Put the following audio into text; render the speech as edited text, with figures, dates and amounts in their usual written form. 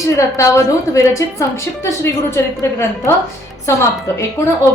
श्री दत्तावधूत विरचित संक्षिप्त श्री गुरुचरित्र ग्रंथ समाप्त. एकूण.